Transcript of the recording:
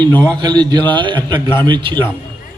নোয়াখালী জেলায় একটা গ্রামে ছিলাম।